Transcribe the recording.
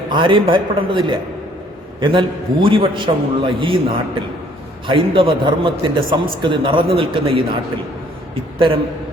ആരെയും ഭയപ്പെടേണ്ടതില്ല. എന്നാൽ ഭൂരിപക്ഷമുള്ള ഈ നാട്ടിൽ, ഹൈന്ദവ ധർമ്മത്തിന്റെ സംസ്കൃതി നിറഞ്ഞു നിൽക്കുന്ന ഈ നാട്ടിൽ ഇത്തരം